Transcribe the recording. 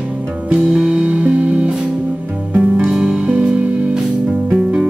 (no speech)